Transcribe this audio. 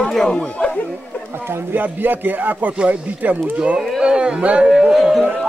Bia bia ke akɔtɔ bi tɛ mo jɔ. Mɛ bo.